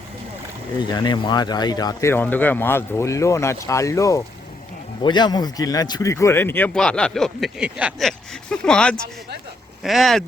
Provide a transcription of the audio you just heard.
এই জানে মাছ এই রাতের অন্ধকারে মাছ ধরলো না ছাড়লো বোঝা মুশকিল, না চুরি করে নিয়ে পালালো মাছ। হ্যাঁ।